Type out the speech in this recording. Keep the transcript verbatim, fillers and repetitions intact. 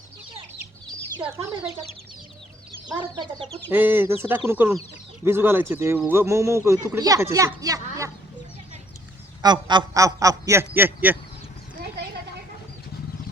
ए, तसं टाकून करून भिजू घालायचे ते उगं मऊ मऊ तुकडे टाकायचे या या या. आव आव आव आव, ये ये ये.